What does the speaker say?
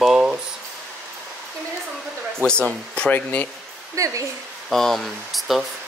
Balls. Give me this, I'm going to put the rest with some pregnant baby stuff.